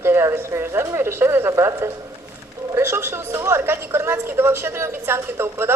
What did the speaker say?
Теряли свою землю і вирішили забрати. Прийшовши у село, Аркадій Корнацький давав щедрі обіцянки та укладав.